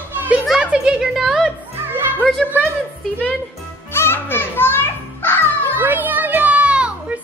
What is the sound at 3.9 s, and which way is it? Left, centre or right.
Children playing, left.